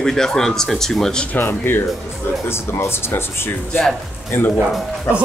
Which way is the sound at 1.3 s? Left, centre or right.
Left.